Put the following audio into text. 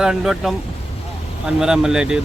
രണ്ടു വട്ടം അൻവർ MLA ആയിട്ട്.